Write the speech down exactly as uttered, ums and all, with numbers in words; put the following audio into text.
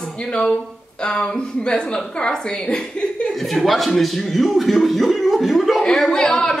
You know, um, messing up the car scene. If you're watching this, you you you you you you know. And we all